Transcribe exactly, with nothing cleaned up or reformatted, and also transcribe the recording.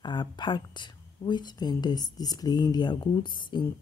Are packed with vendors displaying their goods in.